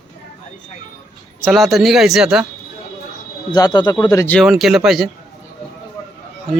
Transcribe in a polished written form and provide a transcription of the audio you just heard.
चला, आता निघायचं. आता जात आता कुठंतरी जेवण केलं पाहिजे. आणि.